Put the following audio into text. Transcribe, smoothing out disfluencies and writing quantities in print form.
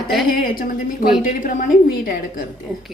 आता हे याच्यामध्ये मी क्वांटिटी प्रमाणे मीठ ॲड करते.